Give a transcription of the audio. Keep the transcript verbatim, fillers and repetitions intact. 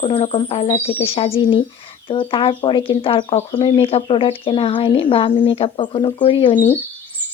কোনো রকম পার্লার থেকে সাজিয়ে নিই। তো তারপরে কিন্তু আর কখনোই মেকআপ প্রোডাক্ট কেনা হয়নি বা আমি মেকআপ কখনো করিও নি।